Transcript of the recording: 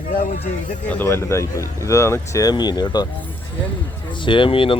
അത് വലുതായി പോയി. ഇതാണ് ചേമീൻ കേട്ടോ. ചേമീൻ.